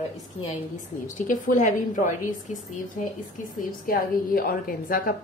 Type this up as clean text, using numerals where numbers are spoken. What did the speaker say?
इसकी आएंगी स्लीव्स, ठीक है। Full heavy embroidery इसकी स्लीव्स हैं। इसकी स्लीव्स के आगे ये ऑर्गेन्जा का